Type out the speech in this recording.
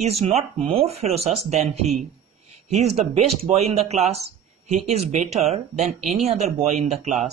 Is not more ferocious than he. He is the best boy in the class. He is better than any other boy in the class.